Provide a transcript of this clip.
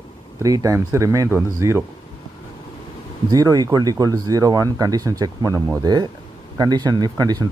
3 times, reminder வந்து 0. 0 equal to equal to 0 1 condition check பண்ணும்போது condition if condition.